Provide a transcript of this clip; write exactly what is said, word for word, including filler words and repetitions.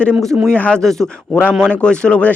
মুখ মুই হাঁস ধরছু। ওরা মনে করছিল বোধহয়।